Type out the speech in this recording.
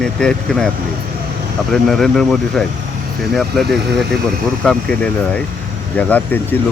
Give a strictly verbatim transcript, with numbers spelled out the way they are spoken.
नेते आहेत की नाही आपले आपले नरेंद्र मोदी साहेब, त्यांनी आपल्या देशासाठी भरपूर काम केलेलं आहे. जगात त्यांची लोक.